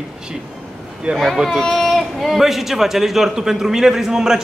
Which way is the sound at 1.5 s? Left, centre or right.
Centre.